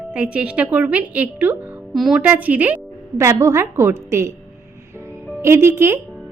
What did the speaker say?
তাই চেষ্টা করবেন একটু মোটা চিড়ে ব্যবহার করতে। এদিকে।